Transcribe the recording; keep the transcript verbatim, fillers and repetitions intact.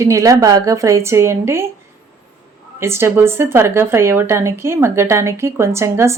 వీటిని ఇలా బాగా ఫ్రై చేయండి. వెజిటబుల్స్ త్వరగా ఫ్రై అవ్వటానికి, మగ్గటానికి కొంచెంగా.